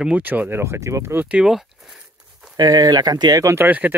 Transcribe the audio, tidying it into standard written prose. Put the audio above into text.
Mucho del objetivo productivo, la cantidad de controles que